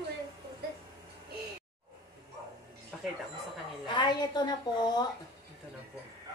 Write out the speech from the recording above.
Pakita mo sa kanila. Ay, ito na po. Ito na po.